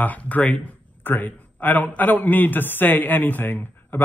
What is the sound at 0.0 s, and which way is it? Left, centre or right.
Speech, centre.